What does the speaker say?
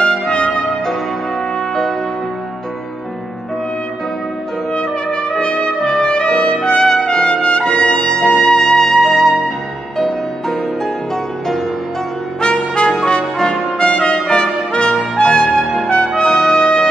(no speech)